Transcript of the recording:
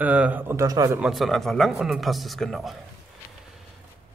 Und da schneidet man es dann einfach lang und dann passt es genau.